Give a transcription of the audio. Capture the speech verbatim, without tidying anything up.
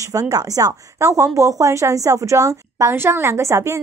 十分搞笑。当黄渤换上校服装，绑上两个小辫。